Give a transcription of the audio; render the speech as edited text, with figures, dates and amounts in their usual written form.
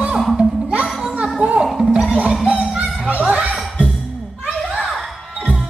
แล้วมึงกับกูจะได้เห็นดีกันไอ้ ไปลูก